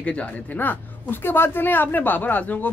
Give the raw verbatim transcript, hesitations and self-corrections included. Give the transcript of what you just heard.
जा रहे थे ना। उसके बाद चले आपने बाबर आजम को।